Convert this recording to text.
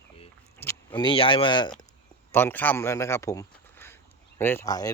อันนี้ย้ายมา ตอนค่ำแล้วนะครับผม ไม่ได้ถ่าย